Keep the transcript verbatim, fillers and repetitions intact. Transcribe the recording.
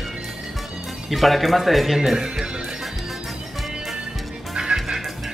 ¿Y para qué más te defiendes?